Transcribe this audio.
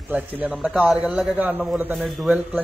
ക്ലച്ചില്ല. നമ്മുടെ കാറുകളിലൊക്കെ കാണുന്ന പോലെ തന്നെ ഡുവൽ ക്ലച്ച്.